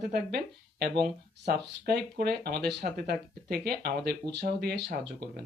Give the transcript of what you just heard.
থাকবেন এবং সাবস্ক্রাইব করে আমাদের সাথে থেকে আমাদের উৎসাহ দিয়ে সাহায্য করবেন।